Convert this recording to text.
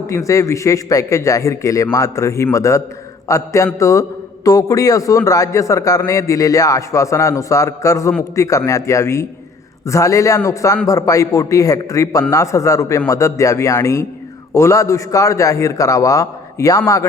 कोटींचे विशेष पॅकेज जाहीर केले. मात्र ही मदत अत्यंत तोकडी असून राज्य सरकारने दिलेल्या आश्वासनानुसार कर्जमुक्ती करण्यात यावी, झालेल्या नुकसान भरपाईपोटी हेक्टरी 50,000 रुपये मदत द्यावी आणि ओला दुष्काळ जाहीर करावा या मागणी.